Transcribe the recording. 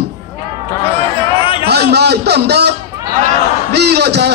係唔係？得唔得？呢個就係。